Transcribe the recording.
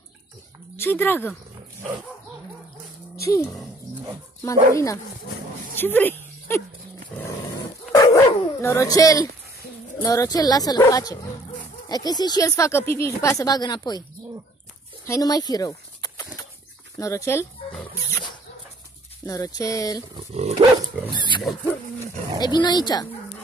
Ce-i, dragă? Ce-i? Mandolina? Ce vrei? Norocel! Norocel, lasă-l în pace. Hai că și el să facă pipi și după aia se bagă înapoi. Hai, nu mai fi rău. Norocel? Norocel. Hai, vino aici.